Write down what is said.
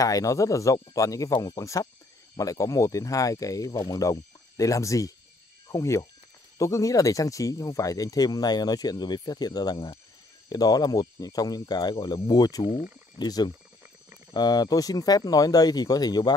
Trại nó rất là rộng, toàn những cái vòng bằng sắt mà lại có 1 đến 2 cái vòng bằng đồng. Để làm gì? Không hiểu. Tôi cứ nghĩ là để trang trí nhưng không phải. Thì anh thêm hôm nay nói chuyện rồi mới phát hiện ra rằng là cái đó là một trong những cái gọi là bùa chú đi rừng. Tôi xin phép nói đến đây thì có thể nhiều bác.